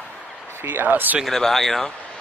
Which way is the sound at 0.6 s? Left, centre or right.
Right.